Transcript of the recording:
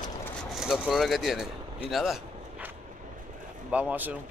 Los colores que tiene. Y nada, vamos a hacer un